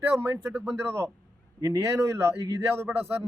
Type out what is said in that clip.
ಅವ್ರ ಮೈಂಡ್ ಸೆಟ್ಗೆ ಬಂದಿರೋದು, ಇನ್ನೇನು ಇಲ್ಲ. ಈಗ ಇದ್ಯಾವುದು ಬೇಡ ಸರ್.